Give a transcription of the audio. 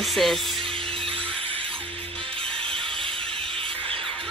Sis.